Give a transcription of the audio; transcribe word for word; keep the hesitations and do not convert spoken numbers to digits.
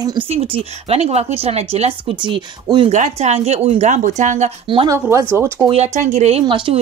I'm seeing kuti vanenge vakuitirana jealous kuti uyu ngaatange, uyu ngaambotanga. Mumwe anenge akurwadziwa kuti ko uyu atangirei, mumwe achiti.